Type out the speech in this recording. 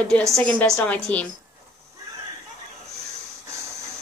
Second best on my team.